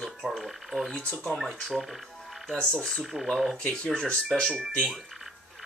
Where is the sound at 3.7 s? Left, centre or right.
Left.